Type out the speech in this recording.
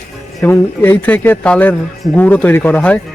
এবং এই থেকে তালের গুড়ও তৈরি করা হয়।